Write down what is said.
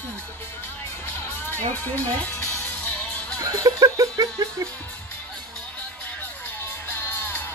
É o filme, é?